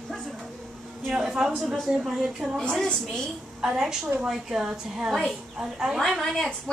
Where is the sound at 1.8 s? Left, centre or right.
Centre.